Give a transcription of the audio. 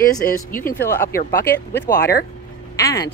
Is you can fill up your bucket with water and